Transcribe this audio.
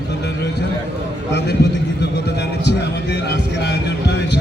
রয়েছেন, তাদের প্রতি কৃতজ্ঞতা জানাচ্ছি। আমাদের আজকের আয়োজনটা।